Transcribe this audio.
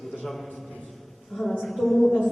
Державну інституцію. Гаразд. Тому.